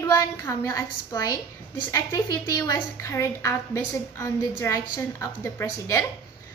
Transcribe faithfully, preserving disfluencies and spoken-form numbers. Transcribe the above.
Ridwan Kamil explained this activity was carried out based on the direction of the president.